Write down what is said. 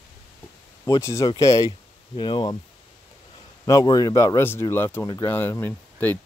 Which is okay. You know, I'm not worried about residue left on the ground. I mean, they